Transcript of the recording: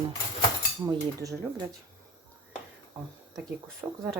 Мої дуже люблять. О, такий кусок зараз.